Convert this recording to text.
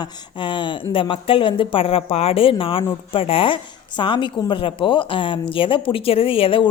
இந்த மக்கள் வந்து படுற பாடு நான் உட்பட சாமி கும்பிட்றப்போ எதை பிடிக்கிறது எதை.